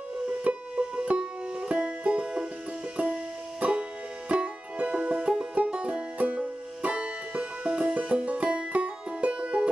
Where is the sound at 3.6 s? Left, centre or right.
Right.